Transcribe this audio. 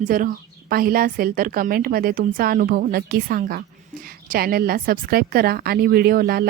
जर पाहिला असेल तर कमेंटमध्ये तुमचा अनुभव नक्की सांगा. चॅनलला सबस्क्राईब करा आणि व्हिडिओला.